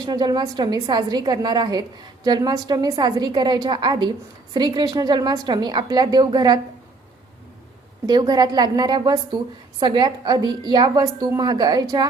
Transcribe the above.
जन्माष्टमी साजरी करणार आहेत. जन्माष्टमी साजरी करायच्या आधी श्रीकृष्ण जन्माष्टमी आपल्या देवघरात लागणाऱ्या वस्तू सगळ्यात आधी या वस्तू महागाईच्या.